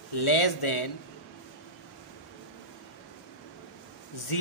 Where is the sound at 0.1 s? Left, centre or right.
Left.